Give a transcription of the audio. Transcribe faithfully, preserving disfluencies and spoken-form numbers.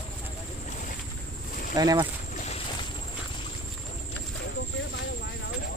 Đây anh em ơi.